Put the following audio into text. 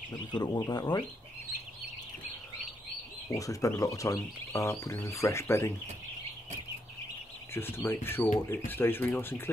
That we've got it all about right. Also spend a lot of time putting in fresh bedding just to make sure it stays really nice and clean.